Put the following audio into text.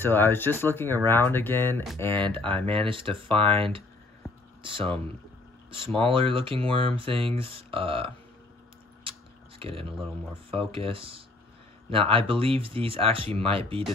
So I was just looking around again and I managed to find some smaller looking worm things. Let's get in a little more focus. Now I believe these actually might be the